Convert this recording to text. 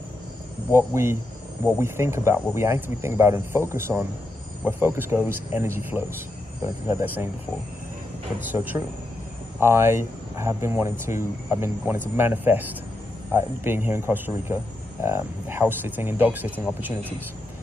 What we think about, what we actively think about and focus on, where focus goes, energy flows. I don't know if you've heard that saying before, but it's so true. I've been wanting to manifest being here in Costa Rica, house sitting and dog sitting opportunities.